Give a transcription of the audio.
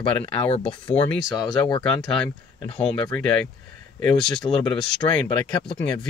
About an hour before me, so I was at work on time and home every day. It was just a little bit of a strain, but I kept looking at